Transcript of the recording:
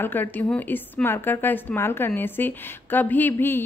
करती हूँ। इस मार्कर का इस्तेमाल करने से कभी भी।